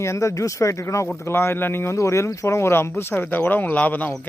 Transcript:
எந்த ஜூஸ் ஃபேக்ட்ரிக்குனா கொடுத்துக்கலாம். இல்லை நீங்கள் வந்து ஒரு எலுமிச்சை பழம் ஒரு 50 விற்றா கூட உங்களுக்கு லாபம் தான். ஓகே.